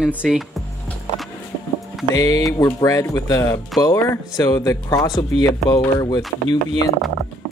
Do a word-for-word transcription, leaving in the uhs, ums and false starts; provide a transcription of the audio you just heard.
They were bred with a Boer, so the cross will be a Boer with Nubian.